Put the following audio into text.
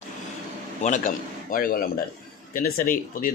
வணக்கம், வாழ்க வளமுடன். தினசரி புதிய.